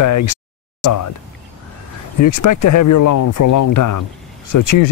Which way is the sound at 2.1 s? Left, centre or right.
Left.